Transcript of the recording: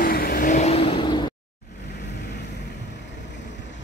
(no speech)